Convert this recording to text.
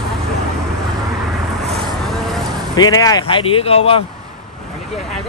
เป็นไงอ้าย ขายดีคือเก่าบ่